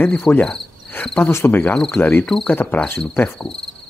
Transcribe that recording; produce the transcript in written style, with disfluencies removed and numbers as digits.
Φωλιά, πάνω στο μεγάλο κλαρί του καταπράσινου πεύκου.